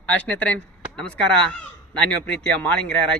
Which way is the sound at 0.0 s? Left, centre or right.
Centre.